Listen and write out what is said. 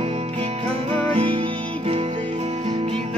Ki kai.